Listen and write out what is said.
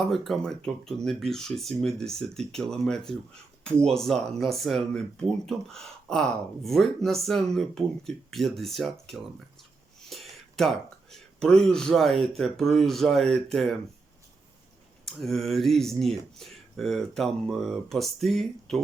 Навиками, тобто не більше 70 кілометрів поза населеним пунктом, а в населеному пункті 50 кілометрів. Так, проїжджаєте різні там пости, то.